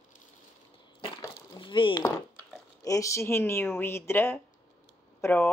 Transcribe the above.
Veio este Renew Hydra Pro.